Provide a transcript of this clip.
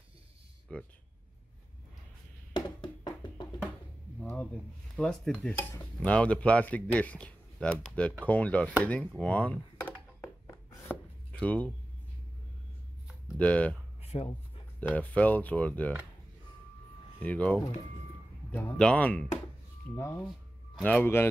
Good. Now the plastic disc. Now the plastic disc that the cones are sitting. 1, 2, the felt. The felt or the, here you go. Done. Done. Now we're going to